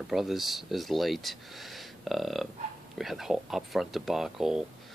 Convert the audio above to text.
Brothers is late. We had the whole upfront debacle.